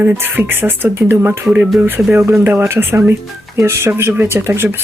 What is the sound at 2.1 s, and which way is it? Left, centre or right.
Speech, right.